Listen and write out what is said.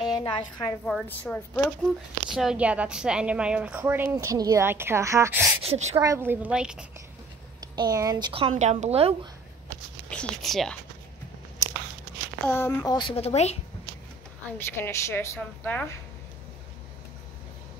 And I kind of already sort of broke them. So yeah, that's the end of my recording. Can you like, subscribe, leave a like, and comment down below. Pizza. Also, by the way, I'm just gonna share something.